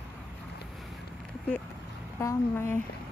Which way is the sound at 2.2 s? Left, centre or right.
Left.